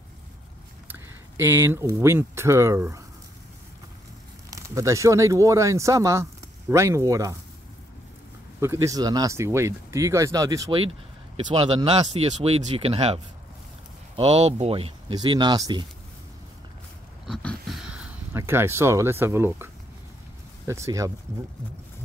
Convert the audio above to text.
In winter. But they sure need water in summer. Rainwater. Look, this is a nasty weed. Do you guys know this weed? It's one of the nastiest weeds you can have. Oh boy, is he nasty. Okay, so let's have a look. Let's see how